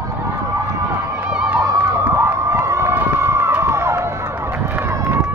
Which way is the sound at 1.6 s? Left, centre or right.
Right.